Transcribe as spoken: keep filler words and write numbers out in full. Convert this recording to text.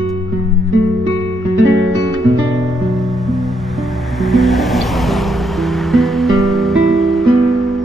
(no speech)